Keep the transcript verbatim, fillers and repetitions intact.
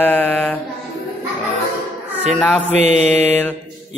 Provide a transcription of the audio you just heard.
Si Nafil.